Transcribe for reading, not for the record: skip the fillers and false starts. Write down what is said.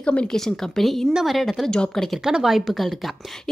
Telecommunication company இந்த மாதிரி இடத்துல ஜாப் கிடைக்கிறதுக்கான வாய்ப்புகள் இருக்கு.